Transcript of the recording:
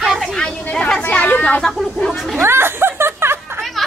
Versi ayu nggak usah kulu-kulu.